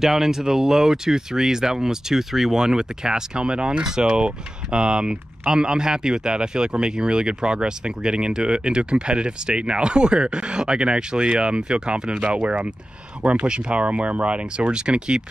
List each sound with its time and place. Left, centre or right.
0.0 s speech: centre
3.3 s speech: right
3.8 s speech: right